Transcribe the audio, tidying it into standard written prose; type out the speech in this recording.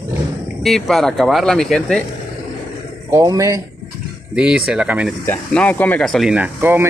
Y para acabarla, mi gente, come, dice la camionetita, no come gasolina, come.